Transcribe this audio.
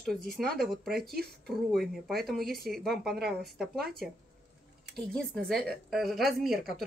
Что здесь надо вот пройти в пройме. Поэтому, если вам понравилось это платье, единственный размер, который